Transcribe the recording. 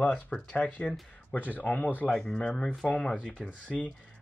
Plus protection, which is almost like memory foam, as you can see.